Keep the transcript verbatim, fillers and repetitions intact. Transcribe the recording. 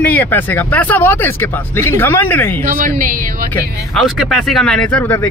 नहीं है पैसे का, पैसा बहुत है इसके पास लेकिन घमंड नहीं है, घमंड नहीं है वाकई में। और उसके पैसे का मैनेजर उधर।